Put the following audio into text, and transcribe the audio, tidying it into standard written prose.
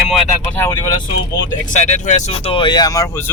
মই এটা কথা সুধিবলৈ আছোঁ, বহুত এক্সাইটেড হৈ আছোঁ। তো এয়া আমাৰ সুযোগ।